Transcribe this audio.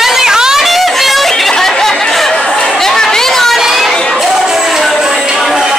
Finally on it, Billy! Never been on it!